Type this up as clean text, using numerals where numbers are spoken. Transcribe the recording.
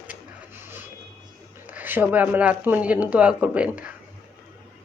সবাই আমার আত্মনির জন্য দোয়া করবেন।